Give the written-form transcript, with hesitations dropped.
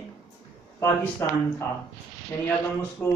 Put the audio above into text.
पाकिस्तान था, यानी अब हम उसको।